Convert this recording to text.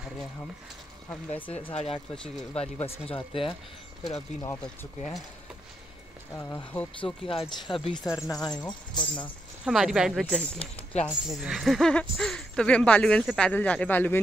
रहे हैं हम वैसे 8:30 बजे वाली बस में जाते हैं, फिर अभी 9 बज चुके हैं। होप सो कि आज अभी सर ना आए हो, वरना हमारी बैंड बज जाएगी, क्लास ले लेंगे। तो अभी हम बालूगंज से पैदल जा रहे हैं, बालूगंज।